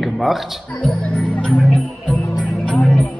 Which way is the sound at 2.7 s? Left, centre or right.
Left.